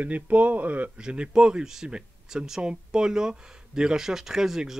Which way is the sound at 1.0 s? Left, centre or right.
Right.